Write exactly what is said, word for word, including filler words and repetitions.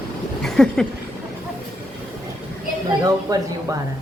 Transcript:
બધા ઉપર જીવ બહાર.